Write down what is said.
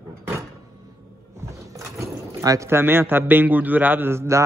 Aqui também, ó, tá bem engordurado, dá.